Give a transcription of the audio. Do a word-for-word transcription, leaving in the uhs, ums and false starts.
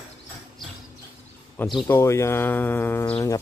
Còn chúng tôi nhập.